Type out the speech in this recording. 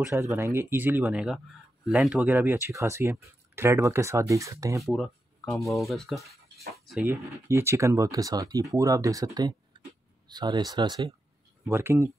Size बनाएंगे easily बनेगा। Length वगैरह भी अच्छी खासी है, थ्रेड वर्क के साथ देख सकते हैं, पूरा काम हुआ होगा इसका, सही है। ये चिकन वर्क के साथ ये पूरा आप देख सकते हैं, सारे इस तरह से वर्किंग।